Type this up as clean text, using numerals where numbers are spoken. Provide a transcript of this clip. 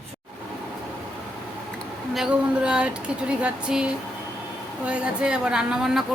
দেখো বন্ধুরা, খিচুড়ি খাচ্ছি, হয়ে গেছে। আবার রান্না বান্না।